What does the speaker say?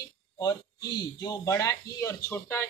और ई, जो बड़ा ई और छोटा।